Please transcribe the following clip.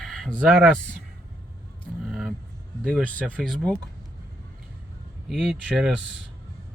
Зараз дивишся Facebook і через.